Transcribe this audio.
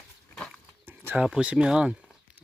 자, 보시면.